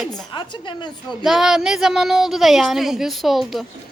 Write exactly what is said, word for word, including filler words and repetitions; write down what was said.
Açıp hemen soluyor. Daha ne zaman oldu da yani İşte. Bugün soldu.